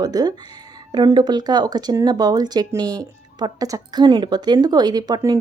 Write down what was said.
రెండు పుల్కా, ఒక చిన్న బౌల్ చట్నీ, పొట్ట చక్కగా నిండిపోతుంది. ఎందుకో ఇది పొట్ట.